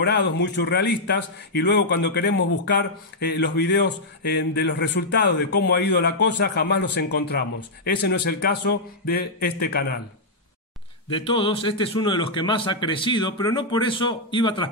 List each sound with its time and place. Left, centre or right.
0.0 s speech: left
11.1 s a man's voice: centre